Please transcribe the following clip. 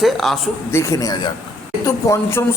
আসুন দেখে নেওয়া যাক। যেহেতু পঞ্চম।